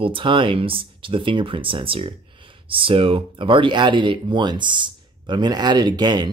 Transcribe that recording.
Times to the fingerprint sensor. So I've already added it once, but I'm going to add it again.